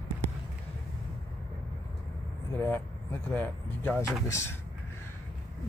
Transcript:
Look at that. Look at that. You guys are just.